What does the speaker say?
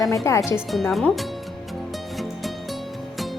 అయితే యాడ్ చేసుకుందాము.